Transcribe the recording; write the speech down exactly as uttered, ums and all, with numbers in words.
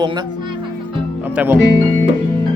วงนะ ซ้อมแต่วง